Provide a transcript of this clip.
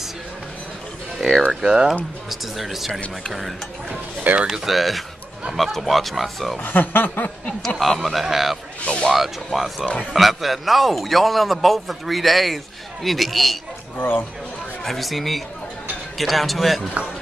Erica. This dessert is turning my current. Erica said, I'm going to have to watch myself. I'm going to have to watch myself. And I said, no, you're only on the boat for 3 days. You need to eat. Girl, have you seen me get down to it?